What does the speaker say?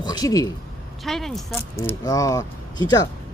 확실히. 차이는 있어. 응. 아, 진짜.